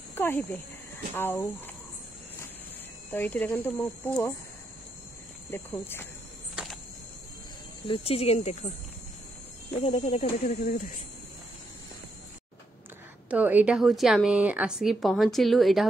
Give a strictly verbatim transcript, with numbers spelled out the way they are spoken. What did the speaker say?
କହିବେ। ଆଉ ତ ଏଇଠି ଦେଖନ୍ତୁ, ମୋ ପୁଅ ଦେଖାଉଛି, ଲୁଚିଛି କେମିତି ଦେଖ, ଦେଖ ଦେଖ ଦେଖ ଦେଖ ଦେଖ ଦେଖ ଦେଖ। ତ ଏଇଟା ହେଉଛି ଆମେ ଆସିକି ପହଞ୍ଚିଲୁ। ଏଇଟା।